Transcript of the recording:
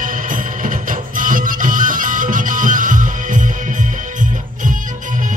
(no speech)